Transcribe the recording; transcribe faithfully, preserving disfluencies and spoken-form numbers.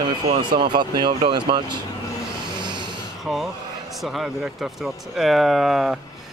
Kan vi få en sammanfattning av dagens match? Ja, så här direkt efteråt. Eh,